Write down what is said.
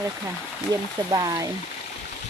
เลยค่ะ เย็นสบาย